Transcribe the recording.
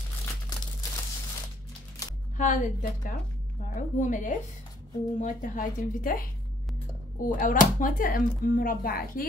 هذا الدفتر هو ملف ومالته هاي تنفتح، واوراق مالته مربعات. ليش؟